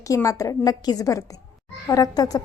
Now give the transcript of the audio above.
की मात्र नक्कीच भरते. रक्ताचं.